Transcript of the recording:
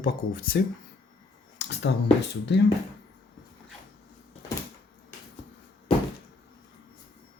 Упаковці. Ставимо сюди.